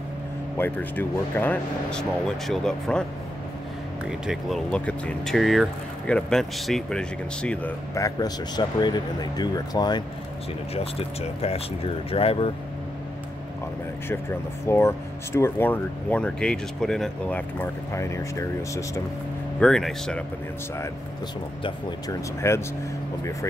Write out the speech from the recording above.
Wipers do work on it. A small windshield up front. You can take a little look at the interior. You got a bench seat, but as you can see, the backrests are separated and they do recline. So you can adjust it to passenger or driver. Automatic shifter on the floor. Stewart Warner gauges put in it. Little aftermarket Pioneer stereo system. Very nice setup on the inside. This one will definitely turn some heads. Don't be afraid.